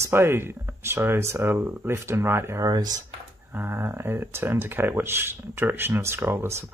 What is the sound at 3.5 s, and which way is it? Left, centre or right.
Speech, right.